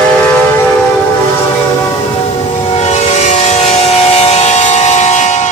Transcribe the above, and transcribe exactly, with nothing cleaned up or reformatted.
(no speech)